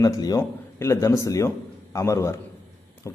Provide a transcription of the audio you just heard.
மீனத்துலேயோ இல்லை தனுசுலேயோ அமர்வார்.